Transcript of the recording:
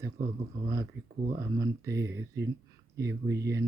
Atha kho bhagavā bhikkhū āmantesi: Yebhuyyena